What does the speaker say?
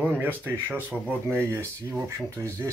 Но место еще свободное есть. И, в общем-то, здесь.